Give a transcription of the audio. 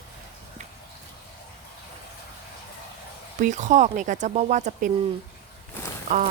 ปุ๋ยคอกนี่ก็จะบ่ว่าจะเป็น